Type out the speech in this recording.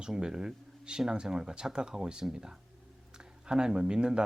숭배를 신앙생활과 착각하고 있습니다. 하나님을 믿는다.